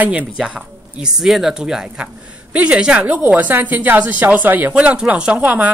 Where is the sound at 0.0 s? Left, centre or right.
Right.